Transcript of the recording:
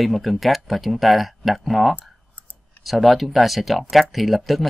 Mà cần cắt và chúng ta đặt nó. Sau đó chúng ta sẽ chọn cắt thì lập tức nó.